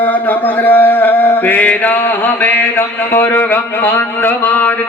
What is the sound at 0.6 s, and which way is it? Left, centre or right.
Speech, left.